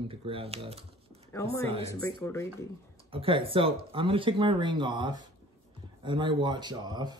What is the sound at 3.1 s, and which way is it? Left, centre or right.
Speech, centre.